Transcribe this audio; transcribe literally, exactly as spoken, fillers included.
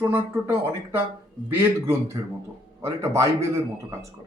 চিত্রনাট্যটা অনেকটা বেদ গ্রন্থের মতো, অনেকটা বাইবেলের মতো কাজ করে।